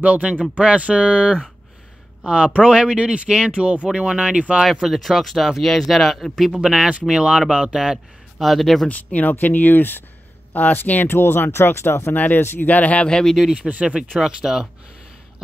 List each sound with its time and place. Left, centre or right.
0.0 s speech: right
4.8 s speech: centre
6.6 s speech: centre
8.4 s speech: centre
8.8 s speech: left
9.3 s speech: left
11.1 s speech: left
12.6 s speech: left
13.1 s speech: centre
13.6 s speech: right
14.2 s speech: centre